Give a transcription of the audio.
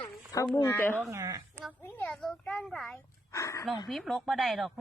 ผักบุ้งจ้ะ ลกหญ้า น้องพี่อย่าลกตั้งไหน น้องพิมพ์ลกบ่ได้ดอก